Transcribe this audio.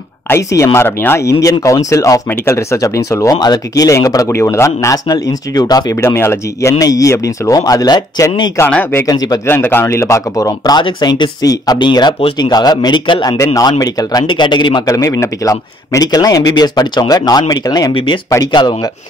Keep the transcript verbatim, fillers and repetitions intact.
ICMR அப்படின்னா Indian Council of Medical Research அப்படின்னு சொல்லுவோம். அதற்கு கீழே இயங்கப்படக்கூடிய ஒன்று தான் National Institute of Epidemiology, N I E அப்படின்னு சொல்லுவோம். அதுல சென்னைக்கான வேகன்சி பத்தி தான் இந்த காணொலியில பார்க்க போறோம். Project scientist C அப்படிங்கிற போஸ்டிங்காக medical and then நான் மெடிக்கல் ரெண்டு கேட்டகரி மக்களுமே விண்ணப்பிக்கலாம். மெடிக்கல்னா எம்பிபிஎஸ் படிச்சவங்க, நான் மெடிக்கல்னா எம்பிபிஎஸ் படிக்காதவங்க.